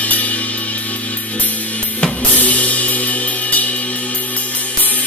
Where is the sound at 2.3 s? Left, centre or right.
Left.